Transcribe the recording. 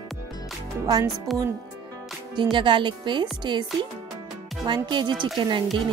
1 spoon ginger garlic paste వేసి 1 kg chicken అండి.